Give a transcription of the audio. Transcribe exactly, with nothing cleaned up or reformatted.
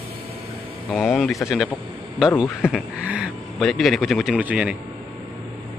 Ngomong-ngomong di stasiun Depok baru, banyak juga nih kucing-kucing lucunya nih.